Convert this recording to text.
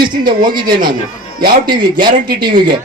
ದಿವಸದಿಂದ ಹೋಗಿದ್ದೆ ನಾನು. ಯಾವ ಟಿವಿ? ಗ್ಯಾರಂಟಿ ಟಿವಿಗೆ.